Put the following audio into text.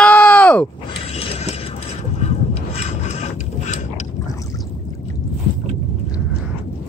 No!